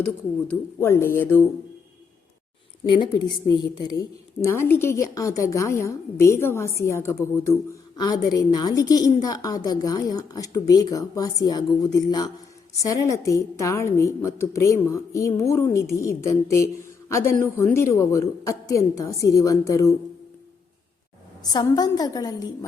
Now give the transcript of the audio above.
ಬದುಕುವುದು ಒಳ್ಳೆಯದು. ನೆನಪಿಡಿ ಸ್ನೇಹಿತರೆ, ನಾಲಿಗೆಗೆ ಆದ ಗಾಯ ಬೇಗ ವಾಸಿಯಾಗಬಹುದು, ಆದರೆ ನಾಲಿಗೆಯಿಂದ ಆದ ಗಾಯ ಅಷ್ಟು ಬೇಗ ವಾಸಿಯಾಗುವುದಿಲ್ಲ. ಸರಳತೆ, ತಾಳ್ಮೆ ಮತ್ತು ಪ್ರೇಮ ಈ ಮೂರು ನಿಧಿ ಇದ್ದಂತೆ. ಅದನ್ನು ಹೊಂದಿರುವವರು ಅತ್ಯಂತ ಸಿರಿವಂತರು. ಸಂಬಂಧಗಳಲ್ಲಿ.